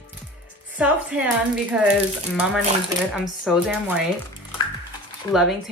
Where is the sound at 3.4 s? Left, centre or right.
Centre.